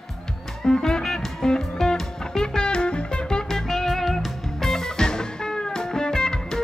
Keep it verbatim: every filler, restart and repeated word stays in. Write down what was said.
(no speech)